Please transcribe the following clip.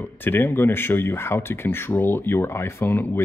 Today I'm going to show you how to control your iPhone with